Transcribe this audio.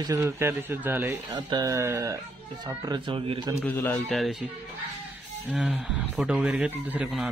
त्या दिवशीच झालंय. आता सॉफ्टवेअरचं वगैरे कन्फ्यूज लागलं त्या दिवशी. फोटो वगैरे घेतले दुसरे कोणा.